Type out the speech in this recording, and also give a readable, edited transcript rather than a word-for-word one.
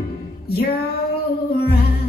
Your